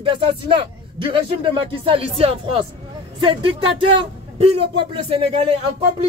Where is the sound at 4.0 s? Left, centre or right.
Right.